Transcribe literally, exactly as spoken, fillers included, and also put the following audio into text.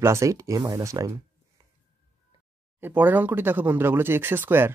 plus eight a minus nine এর পরের অঙ্কটি দেখো বন্ধুরা বলেছে এক্স স্কোয়ার।